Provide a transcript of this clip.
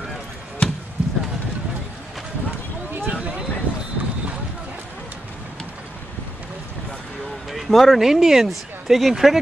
Modern Indians taking credit.